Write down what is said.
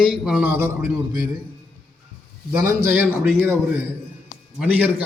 வனநாதர் அப்படின்னு ஒரு பேர். தனஞ்சயன் அப்படிங்கிற ஒரு வணிகருக்கு